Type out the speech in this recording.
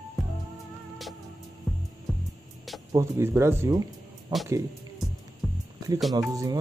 Português Brasil, ok. Clica no azulzinho.